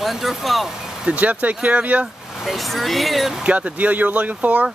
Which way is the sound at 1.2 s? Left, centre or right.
Right.